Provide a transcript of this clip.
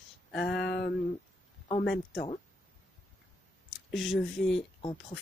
En même temps, je vais en profiter.